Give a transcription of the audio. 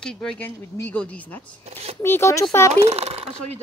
Skateboard again with Migo These Nuts. Migo Chupapi. I'll show you.